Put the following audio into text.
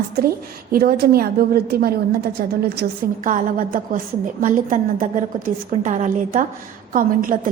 స్త్రీ ఈరోజు మీ అభివృద్ధి మరియు ఉన్నత చదువులు చూసి మీ కాళ్ళ వద్దకు వస్తుంది. మళ్ళీ తన దగ్గరకు తీసుకుంటారా లేదా కామెంట్లో.